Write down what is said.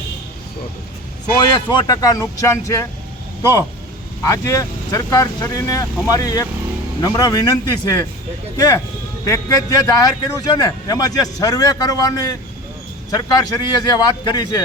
100% નુકસાન છે. તો આજે સરકારશ્રીને અમારી એક નમ્ર વિનંતી છે કે પેકેજ જે જાહેર કર્યું છે ને, એમાં જે સર્વે કરવાની સરકારશ્રીએ જે વાત કરી છે.